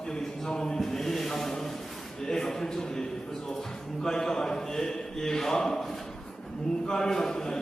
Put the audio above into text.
여기 중3 오면 내년에 가면 이제 애가 결정을 해야 돼요. 그래서 문과 이과 갈 때 얘가 문과를 갈 거냐.